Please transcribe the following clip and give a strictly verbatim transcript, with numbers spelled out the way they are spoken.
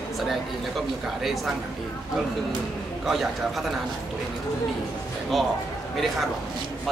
แสดงเองแล้วก็มีโอกาสได้สร้างหนังเองก็คือก็อยากจะพัฒนาหนังตัวเองในทุกๆปีแต่ก็ไม่ได้คาดหวังว่า